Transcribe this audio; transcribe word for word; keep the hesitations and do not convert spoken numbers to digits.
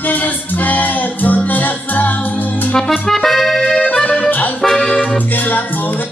Que el espejo te defraude, al fin que la pobreza.